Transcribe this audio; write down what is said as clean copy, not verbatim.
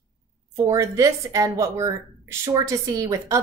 For this and what we're sure to see with